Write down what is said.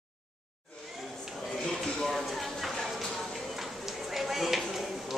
Hilton Garden.